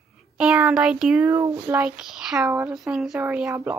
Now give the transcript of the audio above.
And I do like how the things are, yeah, blah.